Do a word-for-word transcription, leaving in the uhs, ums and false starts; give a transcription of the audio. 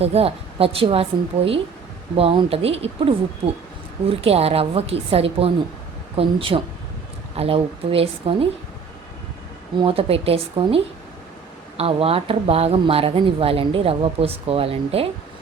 చక్కగా పచ్చి వాసన పోయి బాగుంటుంది. ఇప్పుడు ఉప్పు ఊరికే ఆ రవ్వకి సరిపోను కొంచెం అలా ఉప్పు వేసుకొని మూత పెట్టేసుకొని ఆ వాటర్ బాగా మరగనివ్వాలండి రవ్వ పోసుకోవాలంటే.